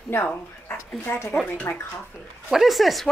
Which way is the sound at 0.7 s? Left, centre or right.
Left.